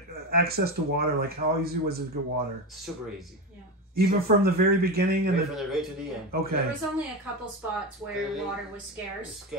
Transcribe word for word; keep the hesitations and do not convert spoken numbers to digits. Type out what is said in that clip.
Access to water, like how easy was it to get water? Super easy. Yeah. Even from the very beginning? And the Right from the right to the end. Okay. There was only a couple spots where water was scarce.